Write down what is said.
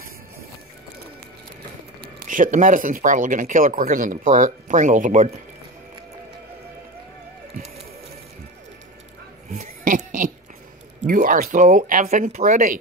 Shit, the medicine's probably going to kill her quicker than the Pringles would. You are so effing pretty.